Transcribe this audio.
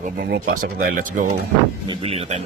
Bro, pasok tayo. Let's go. Bibili na tayo.